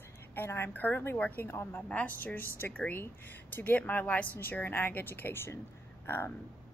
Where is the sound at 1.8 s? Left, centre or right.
Centre.